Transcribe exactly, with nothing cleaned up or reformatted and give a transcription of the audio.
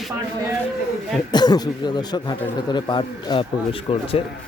সুপ্রিয় দর্শক, হাটের ভেতরে পাট প্রবেশ করছে।